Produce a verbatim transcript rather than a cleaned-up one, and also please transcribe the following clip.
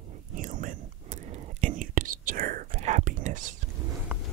human, and you deserve happiness.